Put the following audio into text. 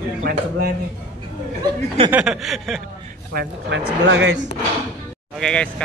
Klan sebelah nih. Klan sebelah guys. Oke guys.